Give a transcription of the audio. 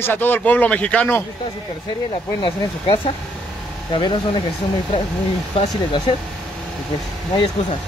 A todo el pueblo mexicano. Esta super serie la pueden hacer en su casa. Ya vieron, son ejercicios muy, muy fáciles de hacer. Y pues no hay excusas.